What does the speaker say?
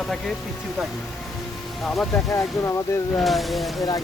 থাকে, পিচ্ছিল থাকে। আমার দেখা একজন আমাদের এর আগে।